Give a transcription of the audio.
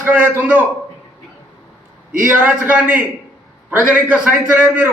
ఏదైతుందో ఈ అరాచకాన్ని ప్రజలు ఇంకా సహించలేరు. మీరు.